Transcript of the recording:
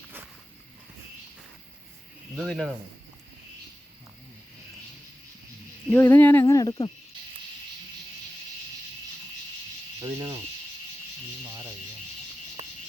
ഇത് തിന്നാനാണോ? അയ്യോ, ഇത് ഞാൻ എങ്ങനെ എടുക്കും? അത് തിന്നാനാണോ?